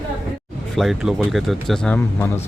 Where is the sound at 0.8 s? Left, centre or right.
Centre.